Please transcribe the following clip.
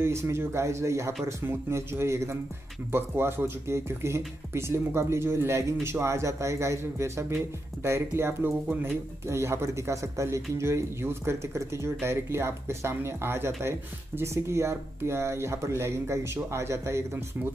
इसमें जो गाइस यहाँ पर स्मूथनेस जो है एकदम बकवास हो चुकी है, क्योंकि पिछले मुकाबले जो है लैगिंग इशू आ जाता है गाइस, वैसा भी डायरेक्टली आप लोगों को नहीं यहाँ पर दिखा सकता, लेकिन जो है यूज़ करते करते जो है डायरेक्टली आपके सामने आ जाता है, जिससे कि यार यहाँ पर लैगिंग का इशू आ जाता है, एकदम स्मूथ।